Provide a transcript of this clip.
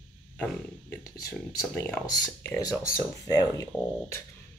It's from something else. It is also very old.